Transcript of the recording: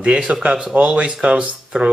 The Ace of Cups always comes through.